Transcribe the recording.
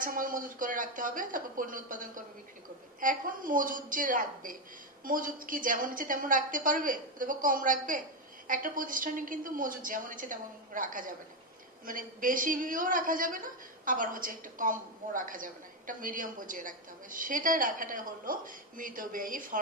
কাঁচামাল মজুত করে রাখতে হবে, তারপর পণ্য উৎপাদন করবে, বিক্রি করবে। এখন মজুত যে রাখবে, মজুত কি যেমন ইচ্ছে তেমন রাখতে পারবে অথবা কম রাখবে? একটা প্রতিষ্ঠানে কিন্তু মজুত যেমন ইচ্ছে তেমন রাখা যাবে না, মানে বেশিও রাখা যাবে না, আবার হচ্ছে একটা কমও রাখা যাবে না, একটা মিডিয়াম পর্যায়ে রাখতে হবে। সেটা রাখাটা হলো মিতব্যয়ী।